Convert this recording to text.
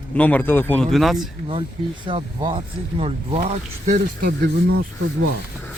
Номер телефону 12. 050 20 02 492.